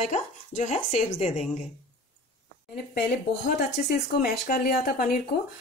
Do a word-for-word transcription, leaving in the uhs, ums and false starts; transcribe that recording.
का जो है शेप्स दे देंगे। मैंने पहले बहुत अच्छे से इसको मैश कर लिया था पनीर को।